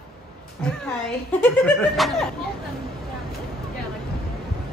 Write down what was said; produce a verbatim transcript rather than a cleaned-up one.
Okay.